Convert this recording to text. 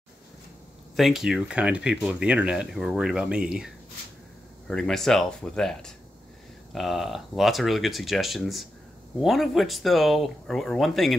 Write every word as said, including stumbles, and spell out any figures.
Thank you, kind people of the internet who are worried about me hurting myself with that. Uh, lots of really good suggestions. One of which, though, or, or one thing in